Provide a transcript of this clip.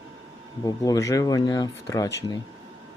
Бо блок живлення втрачений.